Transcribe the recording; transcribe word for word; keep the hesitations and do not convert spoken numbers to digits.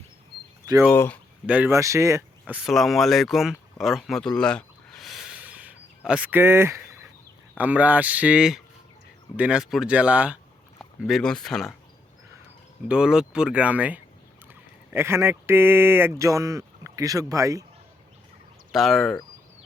প্রিয় দেশবাসী, আসসালামু আলাইকুম রহমতুল্লাহ। আজকে আমরা আসছি দিনাজপুর জেলা, বীরগঞ্জ থানা, দৌলতপুর গ্রামে। এখানে একটি একজন কৃষক ভাই তার।